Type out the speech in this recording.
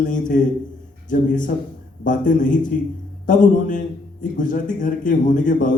नहीं थे, जब ये सब बातें नहीं थी, तब उन्होंने एक गुजराती घर के होने के बावजूद।